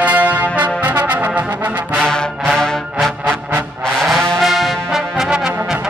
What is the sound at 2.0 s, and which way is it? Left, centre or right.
Music, centre.